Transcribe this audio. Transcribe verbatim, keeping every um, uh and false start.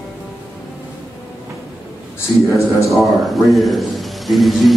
C S S R, Reyes, D D G.